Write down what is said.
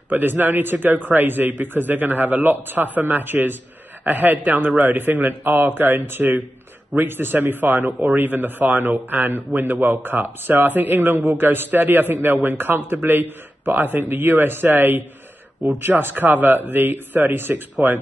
But there's no need to go crazy because they're going to have a lot tougher matches ahead down the road if England are going to reach the semi-final or even the final and win the World Cup. So I think England will go steady. I think they'll win comfortably, but I think the USA will just cover the 36 points.